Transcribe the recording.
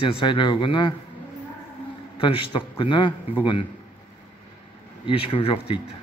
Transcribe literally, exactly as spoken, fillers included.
Сайлау күні, тыныштық күні бүгін, ешкім жоқ дейді.